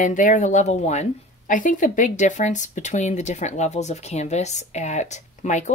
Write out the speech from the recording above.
And they are the level 1. I think the big difference between the different levels of Canvas at Michael.